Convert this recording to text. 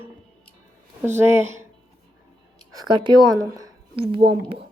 З Скорпіоном в бомбу.